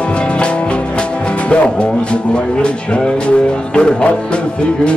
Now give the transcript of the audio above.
The horns of bright shiny and their hot figures.